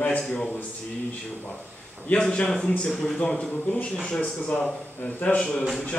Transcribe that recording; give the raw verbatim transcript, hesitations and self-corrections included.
Донецькій області і інші випадки. Є, звичайно, функція повідомити про порушення, що я сказав. Е, Теж, е, звичайно,